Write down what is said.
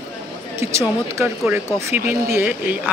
কি চমৎকার করে কফি বিন দিয়ে এই।